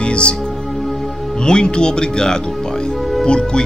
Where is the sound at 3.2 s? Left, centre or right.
Centre.